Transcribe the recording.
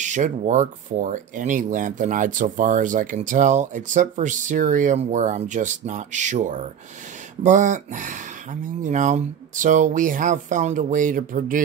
Should work for any lanthanide so far as I can tell, except for cerium, where I'm just not sure. But, I mean, you know, so we have found a way to produce.